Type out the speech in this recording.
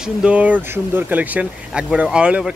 সুন্দর সুন্দর কালেকশন, একবারে অল ওভার।